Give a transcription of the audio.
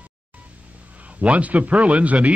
Once the purlins and